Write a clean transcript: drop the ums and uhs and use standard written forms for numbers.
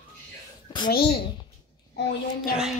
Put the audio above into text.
Oui.